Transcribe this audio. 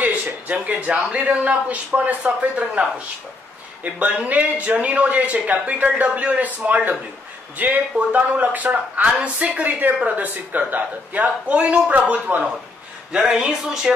જે છે, જેમ કે જાંબલી રંગના પુષ્પ અને સફેદ રંગના પુષ્પ, એ બંને જનીનો જે છે કેપિટલ ડબલ્યુ અને સ્મોલ ડબલ્યુ, જે પોતાનું લક્ષણ આંશિક રીતે પ્રદર્શિત કરતા હતા, ત્યાં કોઈનું પ્રભુત્વ નહોતું. જ્યારે અહીં શું છે?